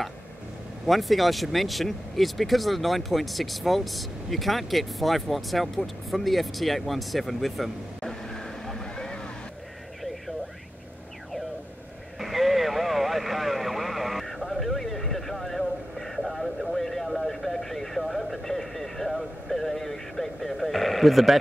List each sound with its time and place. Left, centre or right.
0.8 s speech: centre
8.0 s vehicle: centre
12.2 s vehicle: centre
14.2 s a sound: centre